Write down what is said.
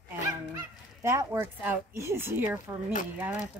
And that works out easier for me. I don't have to